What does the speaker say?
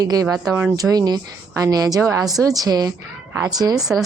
ગઈ વાતાવરણ જોઈને. અને જો આ શું છે? આ છે સરસ.